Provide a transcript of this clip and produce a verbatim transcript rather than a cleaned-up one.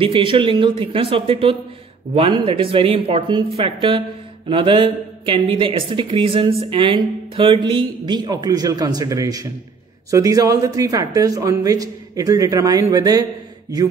The facial lingual thickness of the tooth, one, that is very important factor. Another can be the aesthetic reasons, and thirdly, the occlusal consideration. So these are all the three factors on which it will determine whether you